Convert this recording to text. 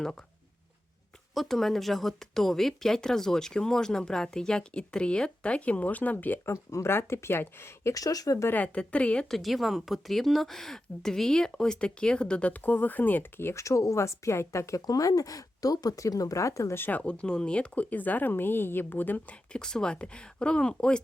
От у мене вже готові 5 разочків. Можна брати як і 3, так і можна брати 5. Якщо ж ви берете 3, тоді вам потрібно 2 ось таких додаткових нитки. Якщо у вас 5, так як у мене, то потрібно брати лише одну нитку, і зараз ми її будемо фіксувати. Робимо ось.